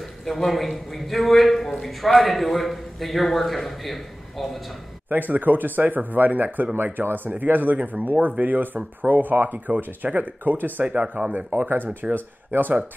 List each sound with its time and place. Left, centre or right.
0.2 s a man's voice: centre
5.1 s speech: right
11.5 s speech: right